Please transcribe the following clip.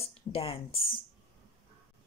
Dance.